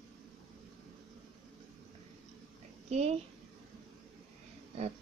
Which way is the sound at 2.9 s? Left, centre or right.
Right.